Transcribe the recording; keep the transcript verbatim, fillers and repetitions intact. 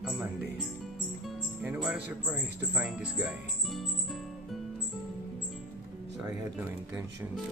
A Monday. And what a surprise to find this guy. So I had no intentions.